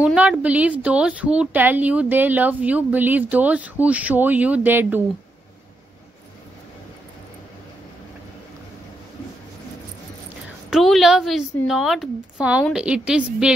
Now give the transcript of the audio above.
Do not believe those who tell you they love you, believe those who show you they do. True love is not found, it is built.